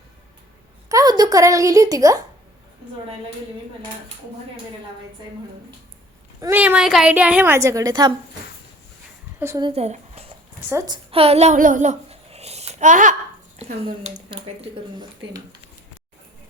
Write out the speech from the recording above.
काय उद्योग करायला गेली होती ग? जोडायला गेले मी, मला उभा कॅमेरा लावायचा आहे म्हणून. नाही, मग एक आयडिया आहे माझ्याकडे, थांब. असू दे त्याला असंच. हा, लाव लाव लाव. आहा. थांब 2 मिनिट थांब, काहीतरी करून बघते मी.